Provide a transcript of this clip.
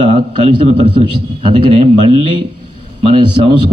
కలుషితమైన పరిస్థితి వచ్చింది. అందుకనే మళ్ళీ మన సంస్కృతి.